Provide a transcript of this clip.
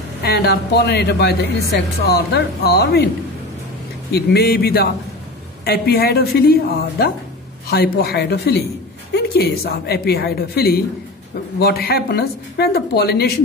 And are pollinated by the insects or wind. It may be the epihydrophily or the hypohydrophily. In case of epihydrophily, what happens when the pollination